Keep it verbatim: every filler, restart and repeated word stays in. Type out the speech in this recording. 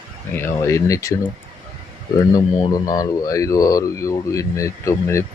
ఎన్ని ఇచ్చిండు? రెండు, మూడు, నాలుగు, ఐదు, ఆరు, ఏడు, ఎనిమిది, తొమ్మిది.